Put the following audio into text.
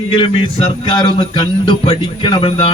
ഈ സർക്കാർ ഒന്ന് കണ്ടു പഠിക്കണമെന്നാണ്.